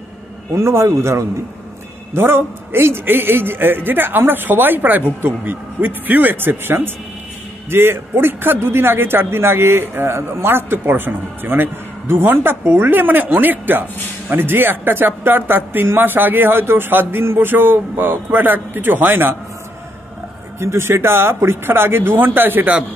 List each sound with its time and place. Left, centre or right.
0.6 s speech: right
2.1 s speech: right
20.5 s speech: right